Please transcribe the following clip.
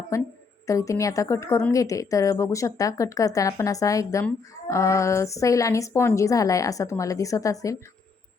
आपण. तर इथे मी आता कट करून घेते. तर बघू शकता, कट करताना पण असा एकदम सैल आणि स्पॉन्जी झाला आहे असा तुम्हाला दिसत असेल.